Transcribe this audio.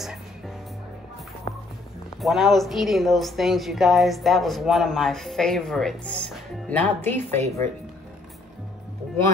When I was eating those things, you guys, that was one of my favorites. Not the favorite. One.